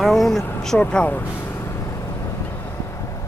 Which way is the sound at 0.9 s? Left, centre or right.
Left.